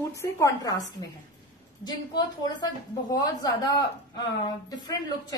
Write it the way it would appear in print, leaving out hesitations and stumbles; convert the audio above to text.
Suit से contrast में है। जिनको थोड़ा सा बहुत ज्यादा डिफरेंट लुक चाहिए।